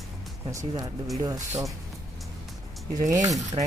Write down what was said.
You can see that the video has stopped. He's again trying.